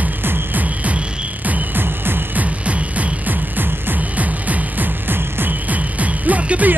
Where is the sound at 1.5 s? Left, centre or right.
Right.